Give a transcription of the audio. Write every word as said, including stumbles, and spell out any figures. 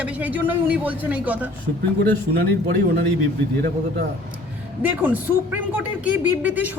সেই জন্যই উনি বলছেন এই কথা। সুপ্রিম কোর্টের শুনানির পরেই ওনার এই বিবৃতি, এটা কতটা? দেখুন, সুপ্রিম কোর্টের কি বিবৃতি।